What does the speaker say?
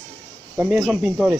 También son pintores.